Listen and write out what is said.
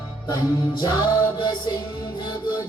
Punjab Sindh.